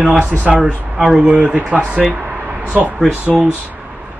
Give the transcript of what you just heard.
Nice, this Arroworthy Classic, soft bristles.